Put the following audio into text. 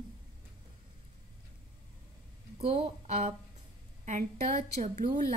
Go up and touch a blue